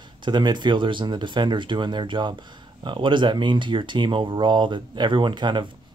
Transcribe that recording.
To the midfielders and the defenders doing their job. What does that mean to your team overall, that everyone kind of